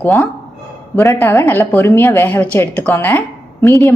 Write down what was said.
புரோட்டாவை நல்லா பொறுமையாக வேக வச்சு எடுத்துக்கோங்க. மீடியம்.